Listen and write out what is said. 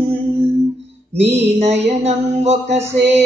నీ నయనం ఒక.